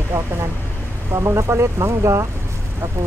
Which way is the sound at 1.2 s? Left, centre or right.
Right.